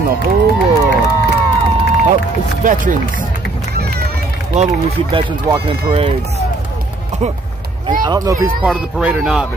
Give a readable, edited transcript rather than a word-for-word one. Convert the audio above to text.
In the whole world. Oh, it's veterans. Love when we see veterans walking in parades. And I don't know if he's part of the parade or not, but